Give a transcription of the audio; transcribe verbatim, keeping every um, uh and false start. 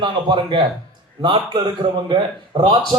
பாருங்க, நாட்டுல இருக்கிறவங்க ராஜா.